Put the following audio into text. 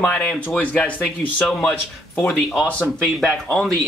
My Damn Toys, guys, thank you so much for the awesome feedback on the